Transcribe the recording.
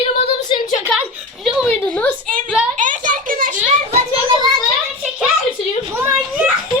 Benim adım Selim Çakar. Biliyor muydunuz? Evet arkadaşlar, ben Çeker. Çok güçlüyüm. Bu manyak.